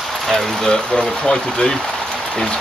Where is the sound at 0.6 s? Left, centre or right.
Left.